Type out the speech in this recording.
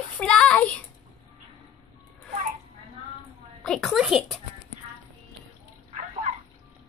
Fly. Okay, click it.